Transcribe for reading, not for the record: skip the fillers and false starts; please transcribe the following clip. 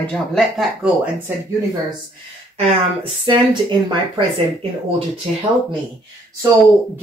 Job. Let that go and said, universe, send in my present in order to help me. So.